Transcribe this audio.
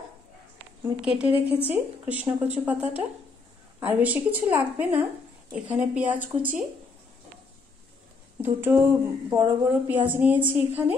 আমি কেটে রেখেছি কৃষ্ণকচু পাতাটা, আর বেশি কিছু লাগবে না। এখানে পেঁয়াজ কুচি, দুটো বড় বড় পেঁয়াজ নিয়েছি এখানে।